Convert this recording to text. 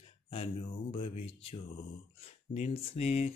അനുഭവിച്ചു. നിൻ സ്നേഹ.